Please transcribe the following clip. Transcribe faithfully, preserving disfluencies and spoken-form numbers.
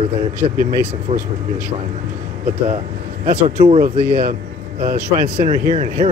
There, because you have to be a Mason first for to be a Shriner. But uh, that's our tour of the uh, uh, Shrine Center here in Harrison.